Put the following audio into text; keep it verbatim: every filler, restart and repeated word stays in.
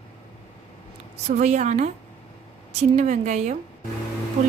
சுவையான சின்ன வெங்காயம். புளி.